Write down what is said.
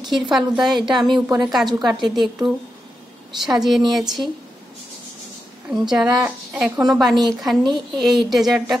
ক্ষীর ফালুদা, এটা আমি উপরে কাজু কাটলি দিয়ে একটু সাজিয়ে নিয়েছি। যারা এখনও বানিয়ে খাননি এই ডেজার্টটা।